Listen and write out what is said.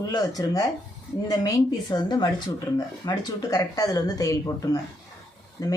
உள்ளே வச்சுருங்க. இந்த மெயின் பீஸை வந்து மடிச்சு விட்ருங்க. மடிச்சு விட்டு கரெக்டாக அதில் வந்து தையல் போட்டுருங்க. இந்த.